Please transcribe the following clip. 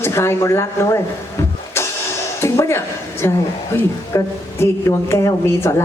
ชายมนรักนะเว้ย จริงปะเนี่ย ใช่ เฮ้ย ก็ที่ดวงแก้วมีสอน